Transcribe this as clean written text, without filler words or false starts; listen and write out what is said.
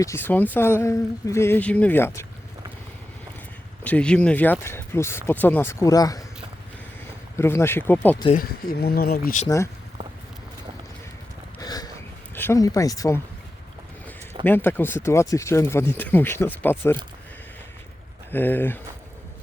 Świeci słońce, ale wieje zimny wiatr. Czyli zimny wiatr plus spocona skóra równa się kłopoty immunologiczne. Szanowni Państwo, miałem taką sytuację, chciałem 2 dni temu iść na spacer.